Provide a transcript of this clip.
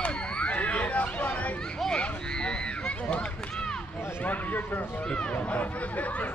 Your turn.